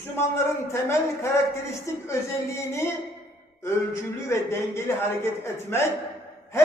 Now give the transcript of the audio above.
Müslümanların temel karakteristik özelliğini ölçülü ve dengeli hareket etmek,